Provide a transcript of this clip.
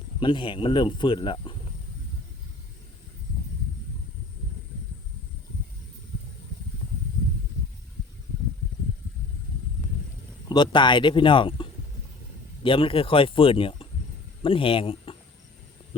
มันแห้ง มันเริ่มฟื้นแล้ว บ่ตายเด้พี่น้อง เดี๋ยวมันค่อยๆ ฟื้นอยู่ มันแห้ง